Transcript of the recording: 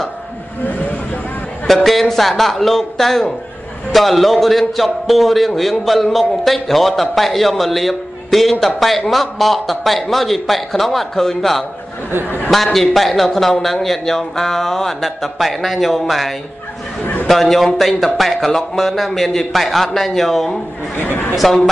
ប្រគេនសាដកលោកទៅ តើលោករៀងចុកពោះ រៀងវិលមុខបន្តិច រកតប៉ែយកមកលាប ទាញតប៉ែមក បកតប៉ែមក យីប៉ែក្នុងអត់ឃើញផង បាត់យីប៉ែនៅក្នុងហ្នឹងញាតិញោម។ អោអាណិតតប៉ែណាញោមម៉ែ តើញោមទិញតប៉ែក្លុកមើលណា មានយីប៉ែអត់ណាញោម? សំ។